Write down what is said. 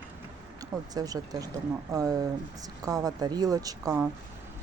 Оце вже теж давно. Цікава тарілочка.